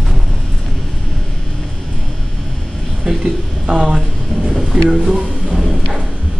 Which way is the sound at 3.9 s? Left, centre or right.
Centre.